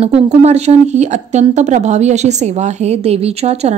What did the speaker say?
कुंकुमार्चन ही अत्यंत प्रभावी अशी सेवा आहे. देवीच्या चरण.